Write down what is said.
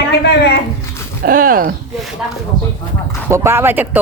เก็บไปแม่ เออ บ่ปะไว้จักโต